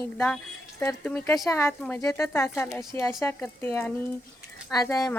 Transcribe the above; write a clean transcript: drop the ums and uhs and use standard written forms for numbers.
एकदा. तर तुम्ही कशा आहात? मजेतच असाल अशी आशा करते. आणि आज आहे.